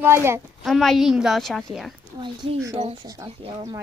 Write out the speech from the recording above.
Ama linda çatıya. Linda çatıya.